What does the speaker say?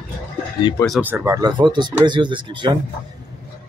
Y puedes observar las fotos, precios, descripción.